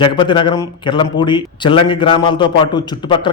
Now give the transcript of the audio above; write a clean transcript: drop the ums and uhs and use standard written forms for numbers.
జగపతి నగరం, కిర్లంపూడి, చిల్లంగి గ్రామాలతో పాటు చుట్టుపక్కల